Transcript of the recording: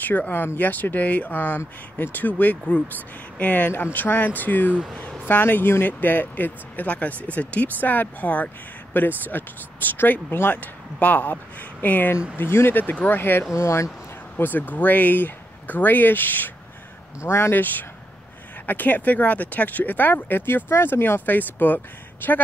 Yesterday in two wig groups, and I'm trying to find a unit that it's a deep side part, but it's a straight blunt bob. And the unit that the girl had on was a gray, grayish, brownish. I can't figure out the texture. If you're friends with me on Facebook, check out.